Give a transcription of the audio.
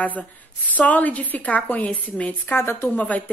Solidificar conhecimentos. Cada turma vai ter